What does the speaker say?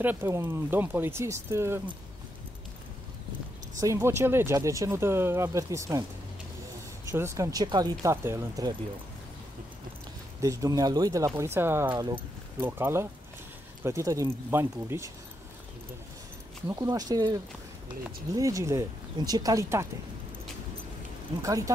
Întreb pe un domn polițist să invoce legea, de ce nu dă avertisment? Și eu zis că în ce calitate îl întreb eu. Deci dumnealui de la poliția locală, plătită din bani publici, nu cunoaște legile. În ce calitate? În calitate.